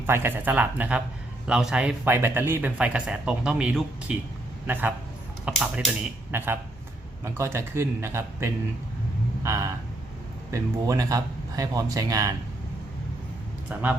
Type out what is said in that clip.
ไฟกระแสสลับนะครับ เราใช้ไฟแบตเตอรี่เป็นไฟกระแสตรงต้องมีรูปขีดนะครับก็ปรับไปที่ตัวนี้นะครับ มันก็จะขึ้นนะครับเป็นโวลต์นะครับ ให้พร้อมใช้งาน สามารถ